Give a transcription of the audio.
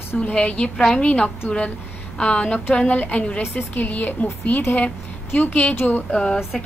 Capsule है ये primary nocturnal enuresis के लिए मुफीद है, क्योंकि जो।